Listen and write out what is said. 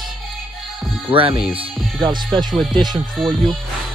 Grammys. We got a special edition for you.